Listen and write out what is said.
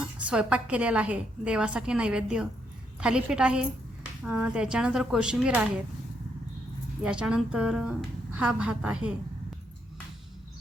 स्वयंपाक केलेला आहे. देवासाठी नैवेद्य थालीपीठ आहे, त्याच्यानंतर कोशिंबीर आहेत, याच्यानंतर हा भात आहे.